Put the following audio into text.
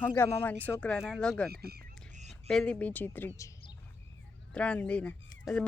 હગા મામાના છોકરાના લગ્ન હે. પહેલી, બીજી, ત્રીજી, 3 દીના. પછી.